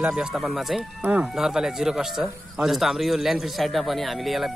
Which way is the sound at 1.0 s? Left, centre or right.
Right.